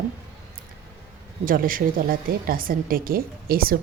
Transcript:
জলেশ্বরীতলাতে টাসেন টেকে এই।